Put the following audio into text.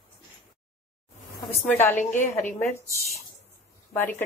अब इसमें डालेंगे हरी मिर्च बारीक।